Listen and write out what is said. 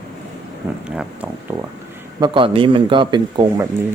นะครับสองตัว เมื่อก่อนนี้มันก็เป็นกรงแบบนี้